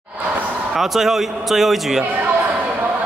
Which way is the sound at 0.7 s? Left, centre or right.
Centre.